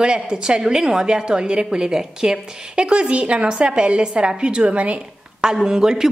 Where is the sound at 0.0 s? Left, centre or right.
Centre.